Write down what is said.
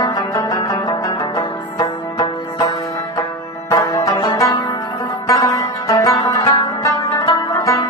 (no speech)